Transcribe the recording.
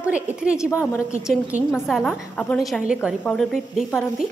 ତାପରେ ଏଥିରେ ଯିବ ଆମର କିଚେନ୍ କିଙ୍ଗ ମସଲା। ଆପଣ ଚାହିଁଲେ କରି ପାଉଡ଼ର ବି ଦେଇପାରନ୍ତି।